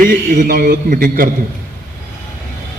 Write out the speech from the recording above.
ಇದು ನಾವು ಇವತ್ತು ಮೀಟಿಂಗ್ ಕರ್ತೀವಿ.